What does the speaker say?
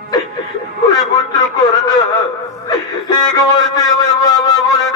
ওরে পুত্র কর্ণা, একবার তুই আমার বাবা বলে।